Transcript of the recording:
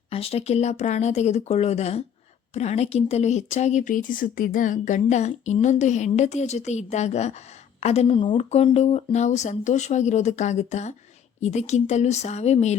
ಅಷ್ಟಕ್ಕೆಲ್ಲ ಪ್ರಾಣ ತೆಗೆದುಕೊಳ್ಳೋದ? ಪ್ರಾಣಕ್ಕಿಂತಲೂ ಹೆಚ್ಚಾಗಿ ಪ್ರೀತಿಸುತ್ತಿದ್ದ ಗಂಡ ಇನ್ನೊಂದು ಹೆಂಡತಿಯ ಜೊತೆ ಇದ್ದಾಗ ಅದನ್ನು ನೋಡಿಕೊಂಡು ನಾವು ಸಂತೋಷವಾಗಿರೋದಕ್ಕಾಗುತ್ತಾ? ಇದಕ್ಕಿಂತಲೂ ಸಾವೇ ಮೇಲು.